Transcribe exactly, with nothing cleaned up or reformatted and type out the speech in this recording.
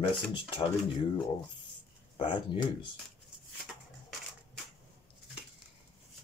Message telling you of bad news.